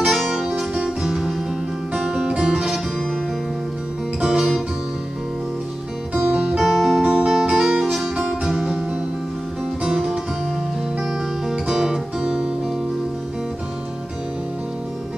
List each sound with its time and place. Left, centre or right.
0.0 s music: centre
4.2 s music: centre
6.1 s music: centre
6.6 s music: centre
7.0 s music: centre
8.5 s music: centre
11.0 s music: centre